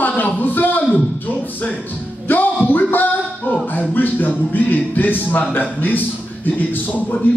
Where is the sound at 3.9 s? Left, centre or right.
Left.